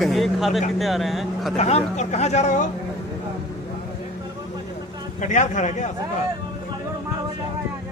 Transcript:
ये खाते पीते आ रहे हैं। कहाँ और कहाँ जा रहे हो? कटिहार खा रहा है क्या?